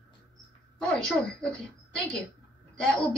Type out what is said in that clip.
All right, sure. Okay. Thank you. That will be.